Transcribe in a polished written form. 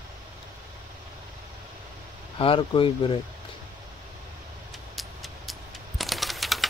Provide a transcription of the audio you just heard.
हर कोई ब्रेक।